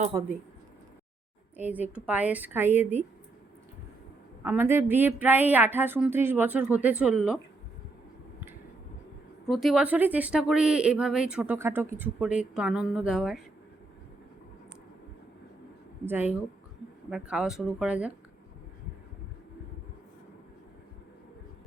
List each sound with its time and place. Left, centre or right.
0.1 s a woman's voice: centre
1.5 s a woman's voice: centre
4.4 s a woman's voice: centre
9.5 s speech: centre
16.0 s a woman's voice: centre